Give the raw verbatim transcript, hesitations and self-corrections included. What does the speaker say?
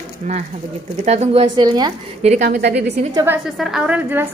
Nah, begitu. Kita tunggu hasilnya. Jadi kami tadi di sini, coba Suster Aurel jelaskan.